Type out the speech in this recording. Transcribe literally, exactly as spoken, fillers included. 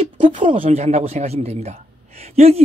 구 퍼센트가 존재한다고 생각하시면 됩니다. 여기.